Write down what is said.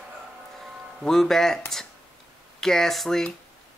Woobat, Gastly,